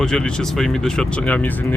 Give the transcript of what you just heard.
Podzielić się swoimi doświadczeniami z innymi.